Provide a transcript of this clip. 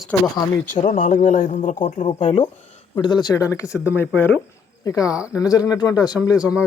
హామీ ఇచ్చారో 4,500 కోట్ల రూపాయలు విడుదల చేయడానికి సిద్ధమైపోయారు. ఇక నిన్న జరిగినటువంటి అసెంబ్లీ సమావేశం.